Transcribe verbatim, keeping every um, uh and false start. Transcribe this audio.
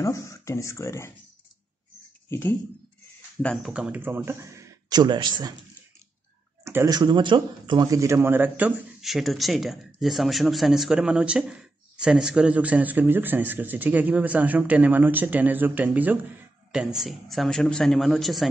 Of tan square A. এটি ডান পক্ষ আমাদের প্রমাণটা চলে আসছে। তাহলে শুধুমাত্র তোমাকে যেটা মনে রাখতে হবে সেটা হচ্ছে এটা যে summation of sine স্কোয়ারে মানে হচ্ছে সাইন স্কোয়ার এ যোগ sine square B যোগ sine square C. ঠিক একইভাবে summation of tan এ মানে হচ্ছে টেন এ যোগ টেন বি যোগ tan C. Summation of sine A মানে হচ্ছে সাইন।